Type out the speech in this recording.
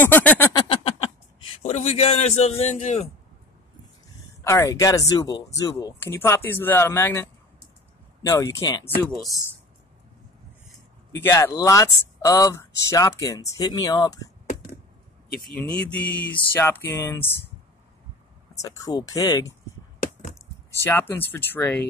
What have we gotten ourselves into? Alright, got a Zooble. Zooble. Can you pop these without a magnet? No, you can't. Zoobles. We got lots of Shopkins. Hit me up if you need these Shopkins. That's a cool pig. Shopkins for trade.